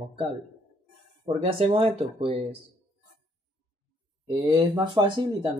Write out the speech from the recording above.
Cable. ¿Por qué hacemos esto? Pues es más fácil y también.